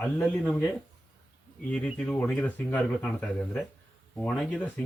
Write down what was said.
ಅಲ್ಲಲ್ಲಿ ನಮಗೆ ಈ ರೀತಿದು ಒಣಗಿದ ಸಿಂಗಾರಗಳು ಕಾಣ್ತಾ ಇದೆ. ಅಂದರೆ ಒಣಗಿದ.